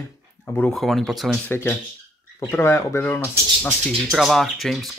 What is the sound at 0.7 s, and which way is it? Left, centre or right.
Speech, centre.